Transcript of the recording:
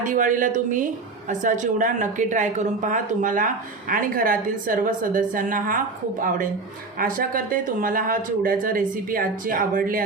दिवाळीला तुम्ही असा चिवडा नक्की ट्राय करून पहा, तुम्हाला आणि घरातील सर्व सदस्यांना हा खूप आवडेल. आशा करते तुम्हाला हा चिवड्याचा रेसिपी आजची आवडली.